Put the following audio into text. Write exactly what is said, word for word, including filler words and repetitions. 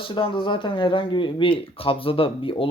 Açıdan da zaten herhangi bir kabzada bir olay.